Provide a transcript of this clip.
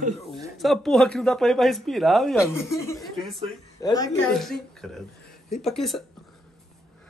Essa porra aqui não dá pra ir pra respirar, viado. Que é isso aí? É. Credo. E pra que essa...